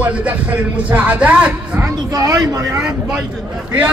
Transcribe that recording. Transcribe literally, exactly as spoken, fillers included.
اللي دخل المساعدات. عنده زهايمر يا عم بايدن ده.